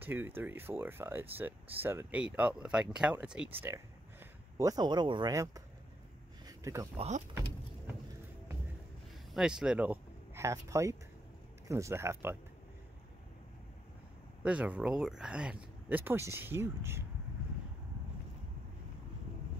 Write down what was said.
2, 3, 4, 5, 6, 7, 8. Oh, if I can count, it's 8 stair. With a little ramp to go up. Nice little half pipe. I think this is a half pipe. There's a roller. Man, this place is huge.